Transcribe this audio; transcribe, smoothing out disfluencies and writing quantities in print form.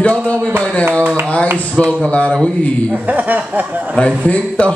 You don't know me by now, I smoke a lot of weed. And I think the